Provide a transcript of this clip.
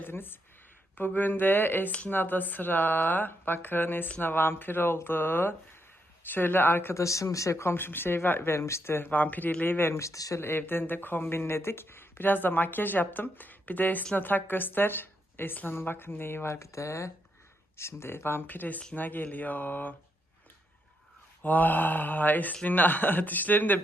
Geldiniz. Bugün de Eslina'da sıra. Bakın Eslina vampir oldu. Şöyle arkadaşım komşum şey vermişti. Vampir yeleği vermişti. Şöyle evden de kombinledik. Biraz da makyaj yaptım. Bir de Eslina tak göster. Eslina'nın bakın neyi var bir de. Şimdi vampir Eslina geliyor. Vay Eslina dişlerini de.